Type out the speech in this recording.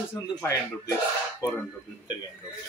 வந்து 500 rupees, 400 rupees, 300 rupees.